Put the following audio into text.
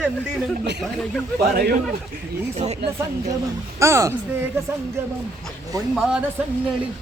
എന്തിനെന്ന് പറയൂ പറയൂ. ഈ സ്വപ്ന സംഗമം, ഈ സ്നേഹ സംഗമം, പൊന്മാനസങ്ങളിൽ.